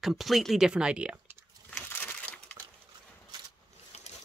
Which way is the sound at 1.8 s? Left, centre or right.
Left.